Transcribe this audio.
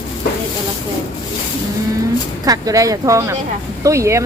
อันนี้ตัวละแสน คักจะได้จะทองน่ะ ตุ้ยเอ็ม